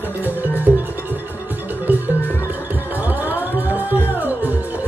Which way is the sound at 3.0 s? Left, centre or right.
Right.